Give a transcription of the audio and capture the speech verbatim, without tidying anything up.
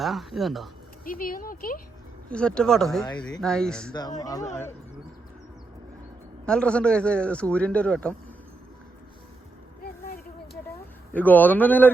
ഇതുണ്ടോ? ഈ വ്യൂ നോക്കി. ഈ സെറ്റപ്പ് ആട്ടോ, നൈസ്. നല്ല രസമുണ്ട് guys, സൂര്യന്റെ ഒരു വട്ടം. ഇതെന്നായിരിക്കും ചേട്ടാ? ഈ ഗോതമ്പ് എന്തെങ്കിലും.